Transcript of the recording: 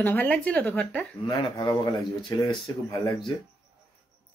না, ভালো লাগছিল তো ঘরটা? না না, ফাঁকা ফাঁকা লাগছে, ছেলে এসছে, খুব ভালো লাগছে।